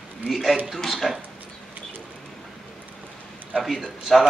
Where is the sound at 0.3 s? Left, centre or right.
Centre.